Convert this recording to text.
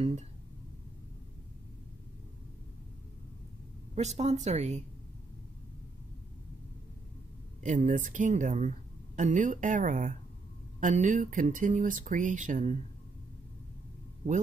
Responsory. In this kingdom, a new era, a new continuous creation will